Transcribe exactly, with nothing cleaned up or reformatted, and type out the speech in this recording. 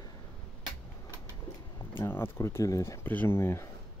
Открутили прижимные.